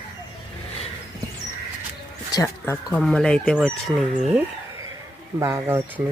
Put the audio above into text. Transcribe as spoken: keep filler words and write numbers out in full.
చాలా కొమ్మలు అయితే వచ్చినాయి, బాగా వచ్చినాయి.